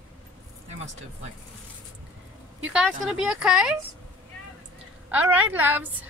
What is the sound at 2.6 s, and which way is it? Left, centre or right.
A woman's voice, centre.